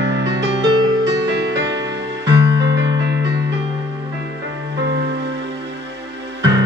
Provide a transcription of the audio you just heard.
(no speech)